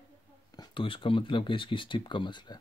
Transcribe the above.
तो इसका मतलब कि इसकी स्ट्रिप का मसला है।